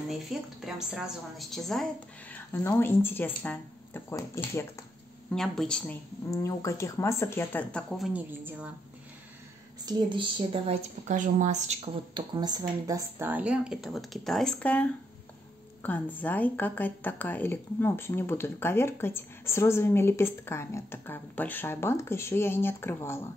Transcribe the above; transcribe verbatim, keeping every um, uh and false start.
Эффект, прям сразу он исчезает, но интересно такой эффект, необычный. Ни у каких масок я та- такого не видела. Следующее, давайте покажу масочка. Вот только мы с вами достали. Это вот китайская. Канзай какая-то такая, или, ну, в общем, не буду коверкать, с розовыми лепестками. Вот такая вот большая банка, еще я и не открывала.